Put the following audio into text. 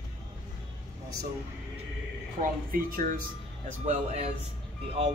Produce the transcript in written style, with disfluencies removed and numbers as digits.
Also chrome features, as well as the all.